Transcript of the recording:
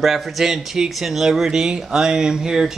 Bradford's Antiques in Liberty. I am here